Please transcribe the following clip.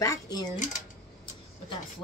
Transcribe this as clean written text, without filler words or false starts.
Back in with that.